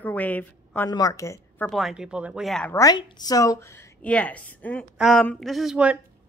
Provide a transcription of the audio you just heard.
Microwave on the market for blind people that we have, right? So, yes, this is what